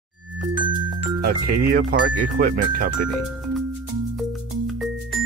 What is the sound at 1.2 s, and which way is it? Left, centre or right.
Speech, right.